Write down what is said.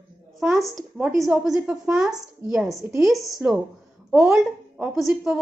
Fast, what is the opposite for fast? Yes, it is slow. Old, opposite for